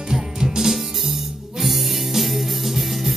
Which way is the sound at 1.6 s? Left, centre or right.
Centre.